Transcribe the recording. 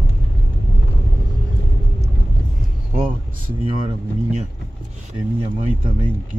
Ó Senhora minha e minha mãe também, que